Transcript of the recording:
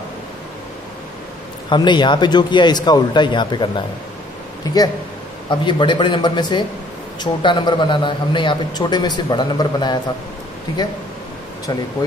हमने यहाँ पे जो किया इसका उल्टा यहाँ पे करना है, ठीक है। अब ये बड़े बड़े नंबर में से छोटा नंबर बनाना है, हमने यहाँ पे छोटे में से बड़ा नंबर बनाया था, ठीक है। चलिए कोई।